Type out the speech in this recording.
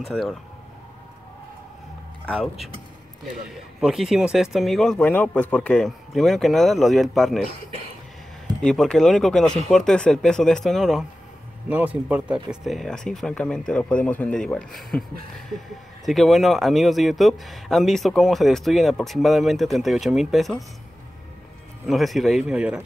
Onza de oro. Ouch. Me dolió. ¿Por qué hicimos esto, amigos? Bueno, pues porque primero que nada lo dio el partner. Y porque lo único que nos importa es el peso de esto en oro. No nos importa que esté así, francamente lo podemos vender igual. Así que bueno, amigos de YouTube, ¿han visto cómo se destruyen aproximadamente 38,000 pesos? No sé si reírme o llorar.